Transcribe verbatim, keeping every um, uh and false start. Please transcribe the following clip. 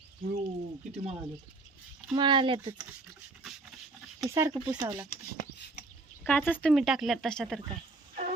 हो, किती मळ आलेत. मळाल्यातच ते सारखं पुसावं लागतं. काचच तुम्ही टाकल्यात तशा तर काय.